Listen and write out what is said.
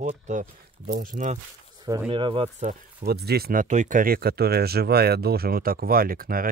Год должна сформироваться вот здесь, на той коре, которая живая, должен вот так валик нарастить.